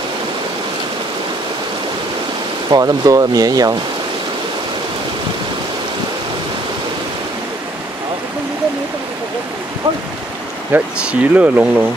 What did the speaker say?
哇，那么多绵羊！来，其乐融融。